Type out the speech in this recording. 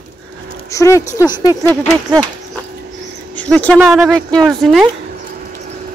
Şuraya dur, bekle bir bekle. Şurada kenarda bekliyoruz yine.